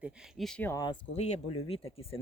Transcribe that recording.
Ішіас, коли є больові такі синдроми.